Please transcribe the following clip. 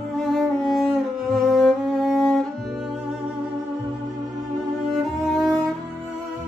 (no speech)